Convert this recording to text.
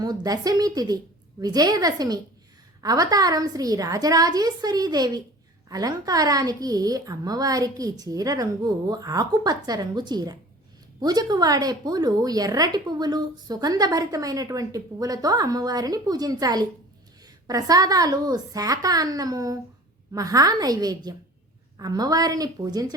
దశమి తిథి, విజయదశమి. అవతారం శ్రీ రాజరాజేశ్వరీదేవి. అలంకారానికి అమ్మవారికి చీర రంగు ఆకుపచ్చ రంగు చీర. పూజకు వాడే పూలు ఎర్రటి పువ్వులు, సుగంధభరితమైనటువంటి పువ్వులతో అమ్మవారిని పూజించాలి. ప్రసాదాలు శాఖ అన్నము, మహానైవేద్యం. అమ్మవారిని పూజించ.